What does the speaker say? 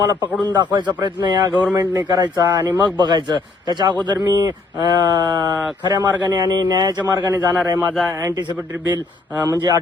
मला पकडून दाखवायचा प्रयत्न या गव्हर्नमेंटने करायचा आणि मग बघायचं. त्याच्या अगोदर मी खऱ्या मार्गाने आणि न्यायाच्या मार्गाने जाणार आहे. माझा अँटिसिपेटरी बेल म्हणजे.